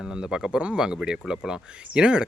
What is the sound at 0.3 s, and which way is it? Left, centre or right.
Speech, centre.